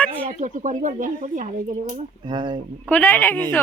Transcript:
একটু একটু করি দেখি কোথায় হারিয়ে গেলে বলো। হ্যাঁ। কোথায় রেখেছো?